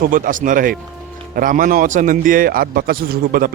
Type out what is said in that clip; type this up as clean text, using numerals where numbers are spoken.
सोबत असणार आहे. रामा नावाचा नंदी आहे आज बकासूर सोबत.